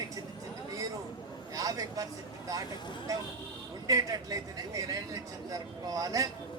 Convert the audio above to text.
Election ఇచ్చింది. మీరు 50% దాటకుండా ఉండేటట్లయితేనే మీరు ఎలక్షన్ జరుపుకోవాలి.